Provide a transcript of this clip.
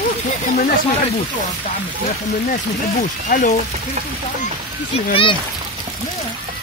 ثم الناس ما يحبوش، ثم الناس ما يحبوش. الو، اسمع.